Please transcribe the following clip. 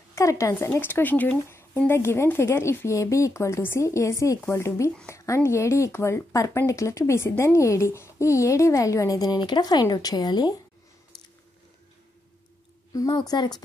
Correct answer. Next question చూడండి. In the given figure if AB equal to C, AC equal to B and AD equal perpendicular to BC, then AD. ఈ AD value అనేది నేను ఇక్కడ find out చేయాలి. అమ్మా ఒకసారి.